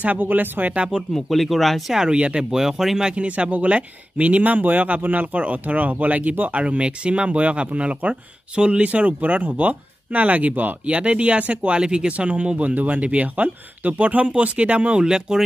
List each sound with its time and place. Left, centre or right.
0.2 s speech: right
1.1 s speech: centre
2.0 s speech: right
2.5 s speech: centre
3.2 s speech: right
6.6 s speech: right
10.9 s speech: right
11.8 s speech: right
12.1 s speech: right